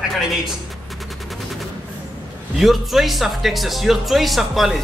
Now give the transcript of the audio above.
Academics. Your choice of Texas, your choice of college.